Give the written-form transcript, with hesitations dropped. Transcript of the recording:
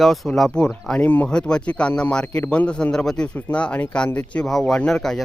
गाव सोलापूर आणि महत्त्वाची कांदा मार्केट बंद संदर्भातील सूचना आणि कांद्याचे भाव वाढणार का या.